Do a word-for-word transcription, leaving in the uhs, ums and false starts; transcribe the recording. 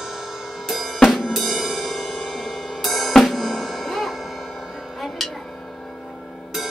Yeah, I forgot.